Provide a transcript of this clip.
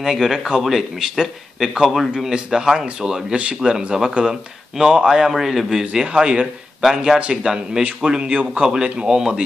Göre kabul etmiştir. Ve kabul cümlesi de hangisi olabilir? Şıklarımıza bakalım. No, I am really busy. Hayır, ben gerçekten meşgulüm diyor. Bu kabul etme olmadığı.